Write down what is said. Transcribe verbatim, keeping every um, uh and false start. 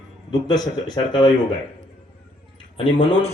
दुग्ध शर्करा योग आहे. आणि म्हणून.